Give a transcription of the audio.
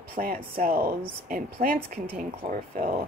Plant cells and plants contain chlorophyll.